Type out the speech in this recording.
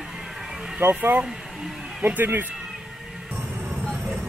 T'es en forme? Monte tes muscles.